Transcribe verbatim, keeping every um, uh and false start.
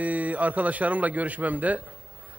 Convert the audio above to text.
Arkadaşlarımla görüşmemde.